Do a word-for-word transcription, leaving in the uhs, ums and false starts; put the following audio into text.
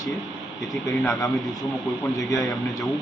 છીએ, જેથી કરીને આગામી દિવસોમાં કોઈ પણ જગ્યાએ એમને જવું.